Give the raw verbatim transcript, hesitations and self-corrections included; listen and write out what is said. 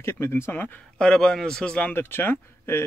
Etmediniz ama arabanız hızlandıkça e,